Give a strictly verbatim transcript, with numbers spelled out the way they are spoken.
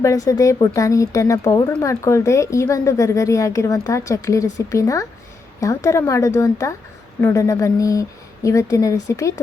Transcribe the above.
ಬಳಸದೆ, ಪುಟಾಣಿ ಹಿಟ್ಟನ್ನು ಪೌಡ್ರ್ ಮಾಡ್ಕೊಳ್ಳದೆ ಈ ಒಂದು ಗರ್ಗರಿಯಾಗಿರುವಂತಹ ಚಕ್ಲಿ ರೆಸಿಪಿನ ಯಾವ ಥರ ಮಾಡೋದು ಅಂತ ನೋಡೋಣ ಬನ್ನಿ. ಇವತ್ತಿನ ರೆಸಿಪಿ.